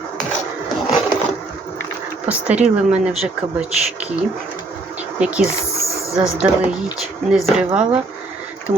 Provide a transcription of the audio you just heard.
Постаріли в мене вже кабачки, які заздалегідь не зривала.